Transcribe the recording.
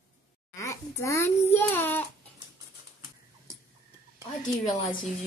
Not done yet. I do realize you've